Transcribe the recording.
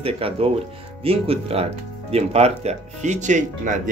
Cadouri vin cu drag din partea fiicei Nadei.